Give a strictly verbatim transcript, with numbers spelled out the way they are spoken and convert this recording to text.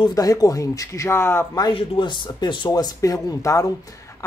Dúvida recorrente que já mais de duas pessoas perguntaram.